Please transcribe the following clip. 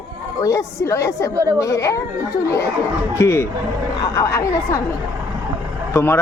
ওই এসেছিল, এসে মেরে চলে গেছে। কে? আগের স্বামী। তোমার?